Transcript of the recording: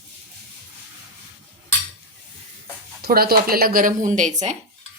थोडा तो आपल्याला गरम होऊन द्यायचा आहे.